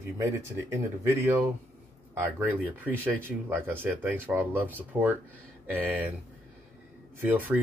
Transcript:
If you made it to the end of the video, I greatly appreciate you. Like I said, thanks for all the love and support, and feel free.